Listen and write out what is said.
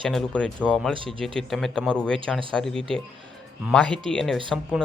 Channel ઉપર જોવા મળશે, જેથી તમે તમારું વેચાણ સારી રીતે માહિતી અને સંપૂર્ણ.